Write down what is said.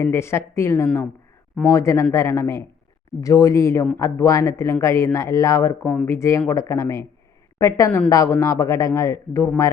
ശക്തിയിൽ നിന്നും മോചനം തരണമേ. ജോലിയിലും അധ്വാനത്തിലും കഴിയുന്ന എല്ലാവർക്കും വിജയം കൊടുക്കണമേ. പെട്ടെന്നുണ്ടാകുന്ന അപകടങ്ങൾ, ദുർമരണം.